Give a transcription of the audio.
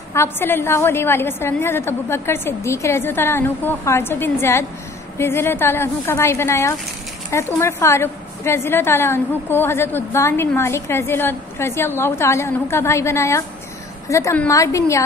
आप सल्लल्लाहु अलैहि वसल्लम ने हज़रत अबू बकर सिद्दीक रज़ी अल्लाह अन्हु को ख़ारिजा बिन ज़ैद रज़ी अल्लाह अन्हु का भाई बनाया। हज़रत उमर फ़ारूक रज़ी अल्लाह अन्हु को हज़रत उतबान बिन मालिक रज़ी अल्लाह ताला अन्हु का भाई बनाया। हज़रत अम्मार बिन।